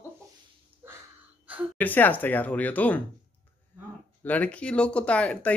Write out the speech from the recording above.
फिर से आज तैयार हो रही हो तुम? लड़की लोग को।